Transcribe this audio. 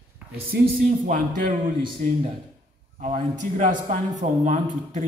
The Simpson's one-third rule is saying that our integral spanning from 1 to 3.